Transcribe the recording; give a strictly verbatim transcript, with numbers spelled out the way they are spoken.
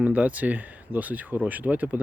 Рекомендації досить хороші. Давайте подивимося.